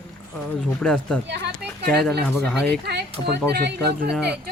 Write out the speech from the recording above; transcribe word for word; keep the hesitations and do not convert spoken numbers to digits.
अ, झोपड्या असतात त्या आहेत. आणि हा बघा, हा एक आपण पाहू शकता जुन्या.